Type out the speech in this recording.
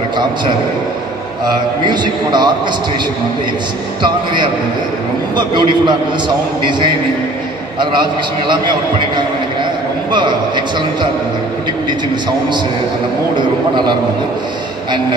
காமிச்சார். மியூசிக்கோட ஆர்கஸ்ட்ரேஷன் வந்து எக்ஸ்ட்ரானரியாக இருந்தது, ரொம்ப பியூட்டிஃபுல்லாக இருந்தது. சவுண்ட் டிசைனிங் அது ராஜகிருஷ்ணன் எல்லாமே ஒர்க் பண்ணியிருக்காங்கன்னு நினைக்கிறேன். ரொம்ப எக்ஸலண்ட்டாக இருந்தது. குட்டி குட்டி சின்ன சவுண்ட்ஸு, அந்த மூடு ரொம்ப நல்லா இருந்தது. அண்ட்